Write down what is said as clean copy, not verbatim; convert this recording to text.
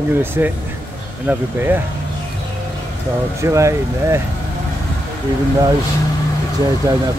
I'm going to sit and have a beer, so I'll chill out in there, even though the chairs don't have